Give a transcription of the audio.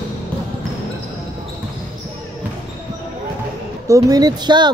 2 minutes siya.